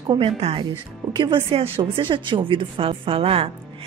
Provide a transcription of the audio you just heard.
Comentários. O que você achou? Você já tinha ouvido falar?